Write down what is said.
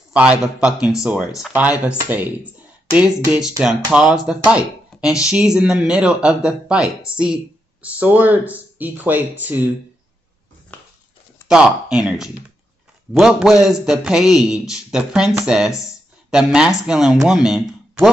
Five of fucking swords. Five of spades. This bitch done caused the fight. And she's in the middle of the fight. See, swords equate to thought energy. What was the page, the princess, the masculine woman? What